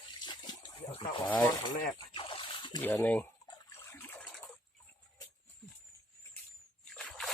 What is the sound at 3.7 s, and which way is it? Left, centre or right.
Water, left.